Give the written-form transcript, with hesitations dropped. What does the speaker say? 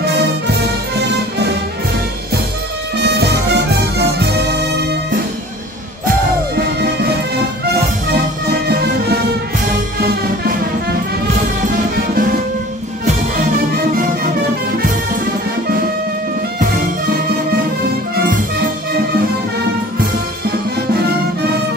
(no speech)